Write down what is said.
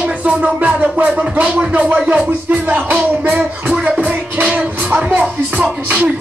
So no matter where I'm going, no, I always feel at home, man. With a paint can, I mark these fucking streets.